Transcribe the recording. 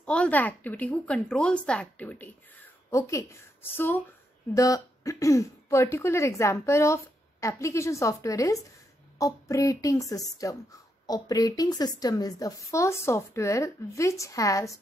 All the activity, who controls the activity. Okay, so the particular example of application software is operating system. Operating system is the first software which has